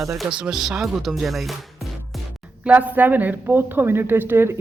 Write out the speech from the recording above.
আধার ক্লাসরুমে স্বাগতম জানাই। ক্লাস 7-এর প্রথম ইউনিট টেস্টের।